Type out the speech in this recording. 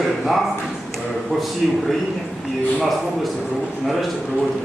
Нам по всій Україні і у нас в області нарешті проводять.